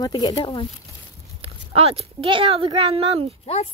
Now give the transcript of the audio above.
Want to get that one? Oh, it's getting out of the ground, Mum. That's